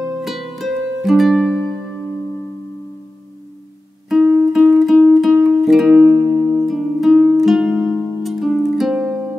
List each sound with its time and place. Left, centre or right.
0.2 s music: centre
4.5 s music: centre
6.0 s music: right
6.6 s music: centre